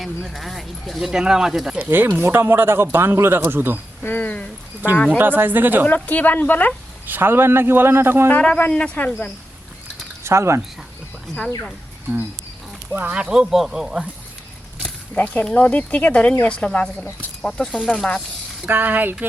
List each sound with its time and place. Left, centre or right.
0.0 s speech: centre
1.8 s speech: right
4.0 s speech: left
5.1 s speech: right
5.9 s speech: centre
7.1 s speech: right
8.3 s speech: centre
10.2 s speech: right
12.9 s speech: centre
13.3 s speech: centre
15.1 s speech: centre
18.6 s speech: right